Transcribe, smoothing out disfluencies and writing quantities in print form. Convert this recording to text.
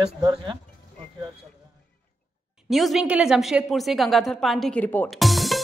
Case दर्ज है और फिलहाल चल रहा है। न्यूज़ विंग के लिए जमशेदपुर से गंगाधर पांडे की रिपोर्ट।